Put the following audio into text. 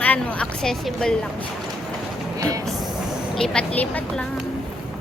Ano, accessible lang siya. Yes. Lipat-lipat lang.